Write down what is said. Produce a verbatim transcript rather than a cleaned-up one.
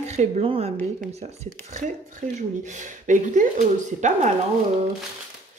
Nacré blanc à B comme ça, c'est très très joli. Bah écoutez, euh, c'est pas mal, hein. Euh,